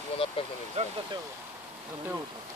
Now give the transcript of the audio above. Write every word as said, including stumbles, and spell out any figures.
Było na pewno nie Jak do tyłu. Do tyłu.